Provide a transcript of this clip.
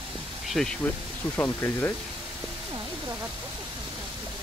Przyszły suszonkę żreć? No i browar też jest.